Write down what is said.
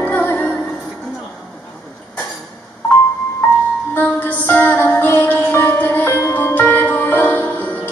거야. 넌 그 사람 얘기할 땐 행복해 보여.